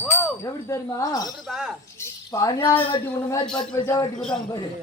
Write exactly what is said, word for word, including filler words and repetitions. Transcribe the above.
எப்படி தெரியுமா? இப்ப அநியாய வட்டி உன்ன மாதிரி பத்து பைசா வட்டி கொடுத்தாங்க பாரு.